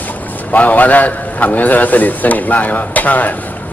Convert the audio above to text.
ปอนบอกว่าถ้าทำงั้นจะสนิทสนิทมากใช่ปะ ใช่